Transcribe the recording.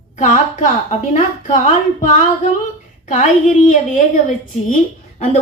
காக்கா அப்படின்னா கால் பாகம் காய்கறியை வேக வச்சு அந்த.